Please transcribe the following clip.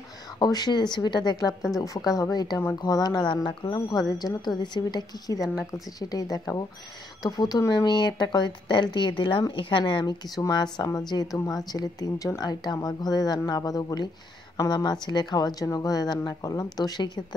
অবশ্যই রেসিপিটা দেখলে আপনাদের উপকার হবে। এটা আমার ঘরানা রান্না করলাম ঘরের জন্য। তো রেসিপিটা কী কী রান্না করছি সেটাই দেখাবো। তো প্রথমে আমি একটা কড়াইতে তেল দিয়ে দিলাম। এখানে আমি কিছু মাছ, আমার যেহেতু মা ছেলে তিনজন, আর এটা আমার ঘরে রান্না, আবারও বলি আমরা মা ছেলে খাওয়ার জন্য ঘরে রান্না করলাম। তো সেই ক্ষেত্রে